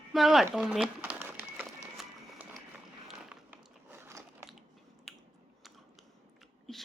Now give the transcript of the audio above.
มันอร่อยตรงเม็ด